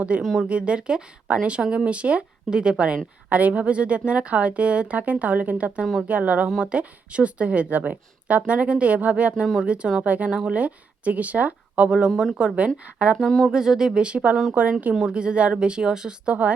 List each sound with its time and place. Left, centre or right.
0.1 s a woman's voice: right
11.9 s a woman's voice: centre
13.2 s speech: centre
13.5 s a woman's voice: centre; by 14.9 s right
15.0 s a woman's voice: centre